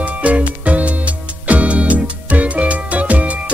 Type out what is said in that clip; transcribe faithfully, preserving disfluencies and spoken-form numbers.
(no speech)